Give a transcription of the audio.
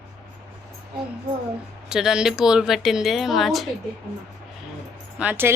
చూడండి, పూలు పెట్టింది మా చెల్లి.